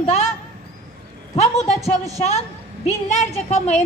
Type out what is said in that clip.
Kamuda çalışan binlerce kamu